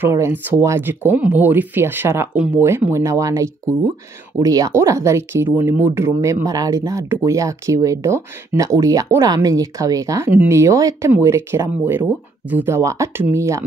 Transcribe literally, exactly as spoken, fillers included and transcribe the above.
Florence Wanjikũ, mũhũri biacara ũmwe mwena wa Naikuru, ũrĩa ũratharĩkĩirwo nĩ mũndũrũme mararĩ na ndũgũ ya kĩwendo na ũrĩa ũramenyeka wega, nĩyoete mwerekera mwerũ thutha wa atumia.